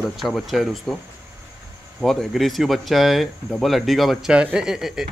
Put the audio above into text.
अच्छा बच्चा है दोस्तों, बहुत एग्रेसिव बच्चा है, डबल हड्डी का बच्चा है। ए, ए, ए, ए।